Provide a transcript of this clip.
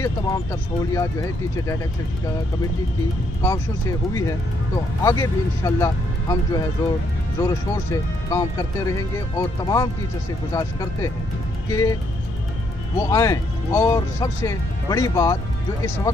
ये तमाम तर सहूलियात जो है teacher data committee की काविशों से हुई है, तो आगे भी इंशाअल्लाह हम जो है ज़ोर शोर से काम करते रहेंगे और तमाम टीचर से गुजारिश करते हैं कि वो आएँ। और सबसे बड़ी बात जो इस वक्त।